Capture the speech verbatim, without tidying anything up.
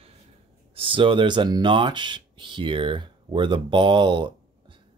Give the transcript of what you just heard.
So there's a notch here where the ball